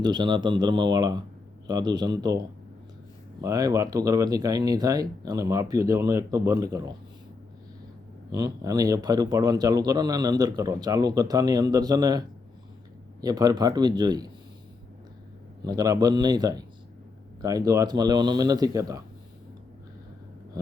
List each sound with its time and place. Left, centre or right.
0.0 s speech: centre
3.4 s speech: centre
8.3 s speech: centre
13.2 s speech: centre
15.6 s speech: centre